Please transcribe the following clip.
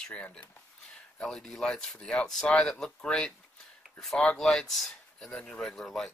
Stranded. LED lights for the outside that look great, your fog lights, and then your regular lights.